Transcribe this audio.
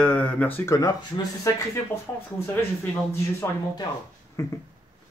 Merci, connard. Je me suis sacrifié pour ce prank parce que vous savez, j'ai fait une indigestion alimentaire là.